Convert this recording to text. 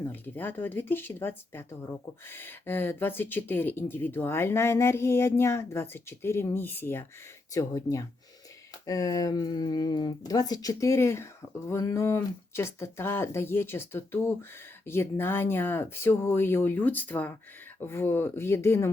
09.2025 року. 24 індивідуальна енергія дня, 24 місія цього дня. 24 воно частота дає частоту єднання всього його людства в єдиному.